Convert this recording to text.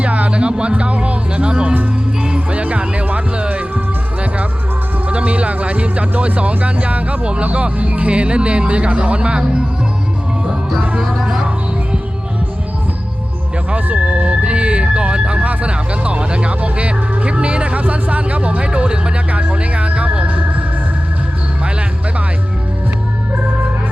ยานะครับวัดเก้าห้องนะครับผม บรรยากาศในวัดเลยนะครับก็จะมีหลากหลายทีมจัดโดย 2 การยางครับผมแล้วก็เคเลนเลนบรรยากาศร้อนมาก เดี๋ยวเข้าสู่พิธีกรทางภาคสนามกันต่อนะครับ โอเค คลิปนี้นะครับสั้นๆครับผมให้ดูถึงบรรยากาศของในงานครับผม ไปแล้วบ๊ายบาย